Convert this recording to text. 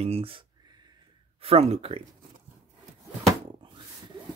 From Loot Crate.